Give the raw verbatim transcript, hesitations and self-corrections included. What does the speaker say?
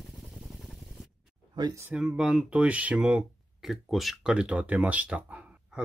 はい、旋盤砥石も結構しっかりと当てました。刃